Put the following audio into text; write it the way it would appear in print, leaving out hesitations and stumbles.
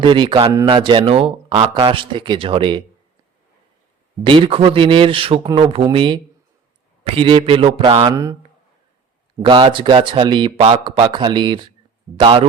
কান্না যেন আকাশ থেকে ঝরে। দীর্ঘদিনের শুকনো ভূমি ফিরে পেল প্রাণ, গাছগাছালি পাখ পাখালির দারুণ।